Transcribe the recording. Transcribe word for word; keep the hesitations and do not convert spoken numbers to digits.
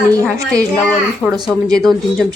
आणि ह्या स्टेजला वरून थोडंसं म्हणजे दोन तीन चमचे.